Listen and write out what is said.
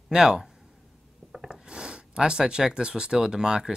No. Last I checked, this was still a democracy.